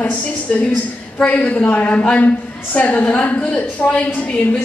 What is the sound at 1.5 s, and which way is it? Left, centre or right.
A woman's voice, left.